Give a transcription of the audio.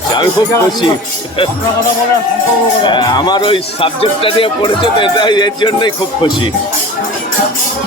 আমি খুব খুশি। হ্যাঁ, আমার ওই সাবজেক্টটা নিয়ে পড়েছে তো, এটাই এর জন্যই খুব খুশি।